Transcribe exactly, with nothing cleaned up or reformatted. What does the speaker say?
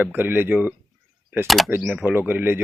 કરી લેજો, ફેસબુક પેજને ફોલો કરી લેજો.